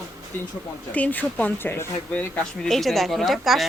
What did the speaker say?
350। 350। এটা থাকবে কাশ্মীরি। এটা দেখেন, এটা।